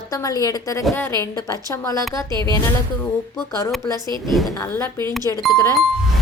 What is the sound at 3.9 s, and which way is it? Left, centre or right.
Speech, centre.